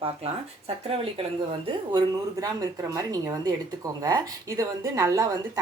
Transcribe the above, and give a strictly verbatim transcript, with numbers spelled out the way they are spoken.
பார்க்கலாம். சக்கரவள்ளி கிழங்கு வந்து ஒரு நூறு கிராம் இருக்கிற மாதிரி நீங்கள் வந்து எடுத்துக்கோங்க. இதை வந்து நல்லா வந்து.